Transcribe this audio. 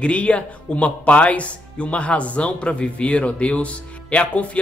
Alegria, uma paz e uma razão para viver, ó Deus. É a confiança.